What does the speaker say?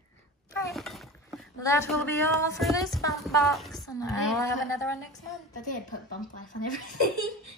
All right. That will be all for this bump box, and I will have another one next month. But they had put Bump Life on everything.